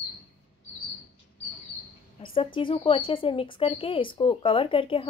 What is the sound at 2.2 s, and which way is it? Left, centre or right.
Speech, centre.